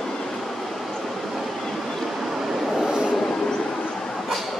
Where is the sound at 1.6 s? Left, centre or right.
Centre.